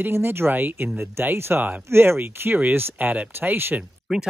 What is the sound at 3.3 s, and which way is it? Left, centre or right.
Speech, right.